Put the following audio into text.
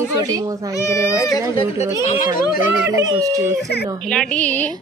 ସେଠି ମୋ ସାଙ୍ଗରେ ବସିଥିଲା, ଯୋଉଠି ବସିଲେ ସାଙ୍ଗରେ ଯଦି ବସୁଛି ବସୁଛି, ନହେଲେ।